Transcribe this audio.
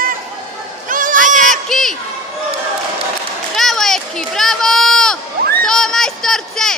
Ajde, Eki! Bravo, Eki, bravo! To, majstorce!